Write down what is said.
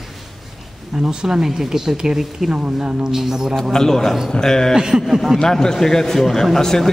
Ma non solamente, anche perché i ricchi non lavoravano. Allora, un'altra spiegazione. A